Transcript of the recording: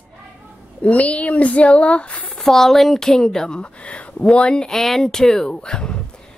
Memezilla Fallen Kingdom 1 and 2.